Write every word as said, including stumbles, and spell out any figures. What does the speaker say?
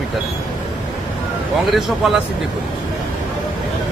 Metre. কংগ্রেসও পলাশিতে করেছে।